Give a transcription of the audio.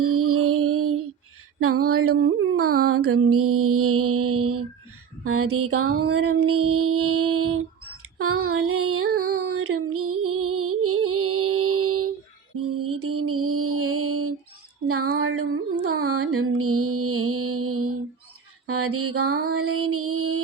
நீயே, நாளும் மாகம் நீயே, அதிகாரம் நீயே, ஆலயாரம் நீயே, நீதி நீயே, நாளும் வானம் நீயே, அதிகாலை நீ.